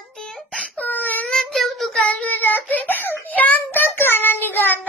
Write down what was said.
जब दुकान में जाते शाम तक खाना नहीं खाना।